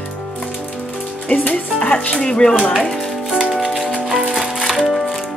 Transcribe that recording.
Is this actually real life?